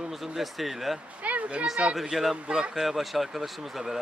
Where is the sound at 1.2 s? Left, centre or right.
Right.